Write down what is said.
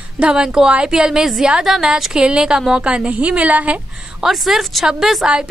धवन को आईपीएल में ज्यादा मैच खेलने का मौका नहीं मिला है और सिर्फ 26 आईपीएल।